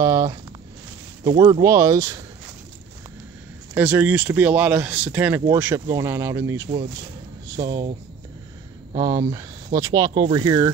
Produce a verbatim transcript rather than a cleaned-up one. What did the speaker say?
Uh, the word was, as there used to be a lot of satanic worship going on out in these woods. So um, let's walk over here.